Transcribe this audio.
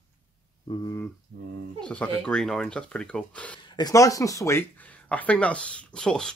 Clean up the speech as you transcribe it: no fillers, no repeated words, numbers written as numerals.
So it's like a green orange. That's pretty cool. It's nice and sweet. I think that's sort of